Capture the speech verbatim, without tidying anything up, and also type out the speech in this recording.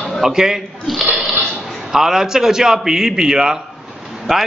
OK，好了，这个就要比一比了。来。